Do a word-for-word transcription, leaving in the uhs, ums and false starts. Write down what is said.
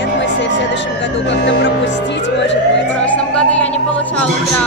Нет мысли в следующем году как-то пропустить, может быть? В прошлом году я не получала.